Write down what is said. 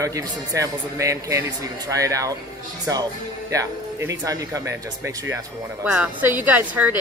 I'll give you some samples of the ManCandy so you can try it out. So, yeah, anytime you come in, just make sure you ask for one of us. Wow, so you guys heard